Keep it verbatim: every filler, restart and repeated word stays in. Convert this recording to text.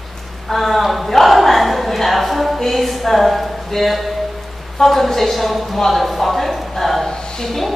Uh, the other method we have is uh, the photoionization model focus, uh, fitting.